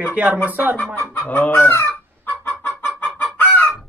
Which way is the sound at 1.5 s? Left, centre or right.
Left.